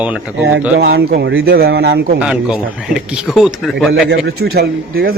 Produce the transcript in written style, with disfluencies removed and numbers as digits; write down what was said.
একটা কবুতর। একদম আনকমন, হৃদয় ভাই মানে আনকমন। আনকমন। এটা কি কবুতর? এটা লাগে আপনার চুইঠাল, ঠিক আছে।